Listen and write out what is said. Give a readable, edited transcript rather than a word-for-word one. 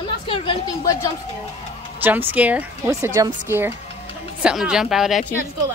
I'm not scared of anything but jump scares. Jump scare? What's a jump scare? Something jump out at you? Yeah, just go like.